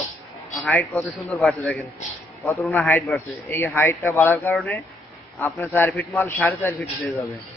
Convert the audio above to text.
Height কত সুন্দর বাড়ছে দেখেন, কত না হাইট বাড়ছে। এই হাইটটা বাড়ার কারণে আপনার 4 ফিট মাল 4.5 ফিট হয়ে যাবে।